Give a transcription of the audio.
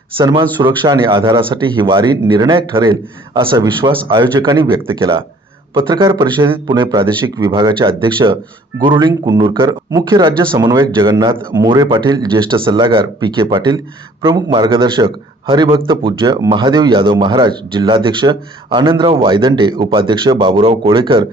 सन्मान, सुरक्षा आणि आधारासाठी ही वारी निर्णायक ठरेल, असा विश्वास आयोजकांनी व्यक्त केला. पत्रकार परिषदेत पुणे प्रादेशिक विभागाचे अध्यक्ष गुरुलिंग कुन्नूरकर, मुख्य राज्य समन्वयक जगन्नाथ मोरे पाटील, ज्येष्ठ सल्लागार पी. के. पाटील, प्रमुख मार्गदर्शक हरिभक्त पूज्य महादेव यादव महाराज, जिल्हाध्यक्ष आनंदराव वायदंडे, उपाध्यक्ष बाबूराव कोळेकर.